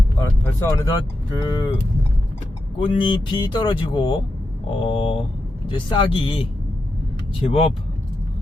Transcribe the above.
벌써 어느덧 그 꽃잎이 떨어지고 이제 싹이 제법.